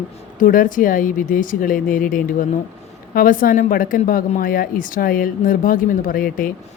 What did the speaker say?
തുടർച്ചയായി വിദേശികളെ നേരിടേണ്ടി വന്നു. അവസാനം വടക്കൻ ഭാഗമായ ഇസ്രായേൽ, നിർഭാഗ്യമെന്ന് പറയട്ടെ,